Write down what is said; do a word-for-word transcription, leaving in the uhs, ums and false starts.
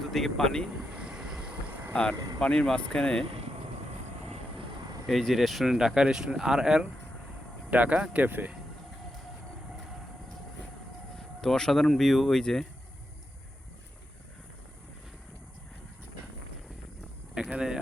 চতুর্দিকে পানি, আর পানির মাঝখানে এই যে রেস্টুরেন্ট, ঢাকা রেস্টুরেন্ট আর আর ঢাকা ক্যাফে। তো অসাধারণ ভিউ। ওই যে এখানে।